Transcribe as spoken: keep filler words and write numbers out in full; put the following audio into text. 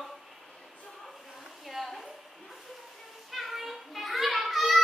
Yeah.